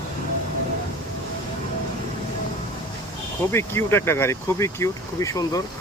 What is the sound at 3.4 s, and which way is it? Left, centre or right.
Speech, centre.